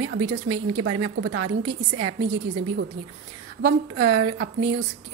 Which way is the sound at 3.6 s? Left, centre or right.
Right.